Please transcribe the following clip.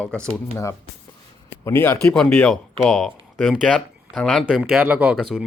กระสุนนะครับ วันนี้อัดคลิปคนเดียวก็เติมแก๊สทางร้านเติมแก๊สแล้วก็กระสุน